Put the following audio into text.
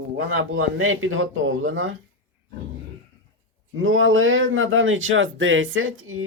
Вона була не підготовлена. Ну, але на даний час 10 і.